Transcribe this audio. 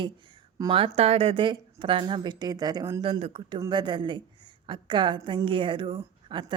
ಮಾತಾಡದೆ ಪ್ರಾಣ ಬಿಟ್ಟಿದ್ದಾರೆ ಒಂದೊಂದು ಕುಟುಂಬದಲ್ಲಿ ಅಕ್ಕ ತಂಗಿಯರು ಆ ಥರ.